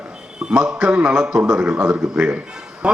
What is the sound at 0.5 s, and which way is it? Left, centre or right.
A man's voice, centre.